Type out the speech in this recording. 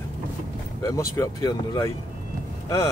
But it must be up here on the right.